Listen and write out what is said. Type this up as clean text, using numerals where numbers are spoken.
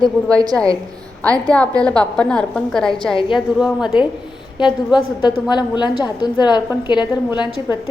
बुडवायच्या आहेत आणि त्या आपल्याला बाप्पांना अर्पण करायच्या आहेत. या दुर्वासुद्धा तुम्हाला मुलांच्या हातून जर अर्पण केल्या तर मुलांची प्रत्येक.